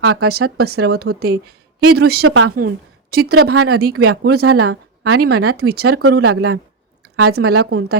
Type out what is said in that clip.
आकाशात पसरवत होते. हे दृश्य पाहून चित्रभान अधिक व्याकुळ झाला आणि मनात विचार करू लागला, आज मला कोणता